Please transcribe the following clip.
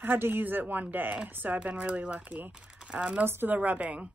had to use it one day, so I've been really lucky. Most of the rubbing.